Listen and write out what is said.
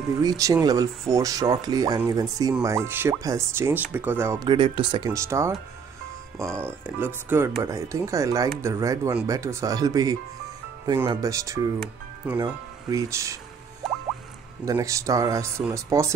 Be reaching level 4 shortly, and you can see my ship has changed because I upgraded to second star. Well, it looks good, but I think I like the red one better, so I'll be doing my best to, you know, reach the next star as soon as possible.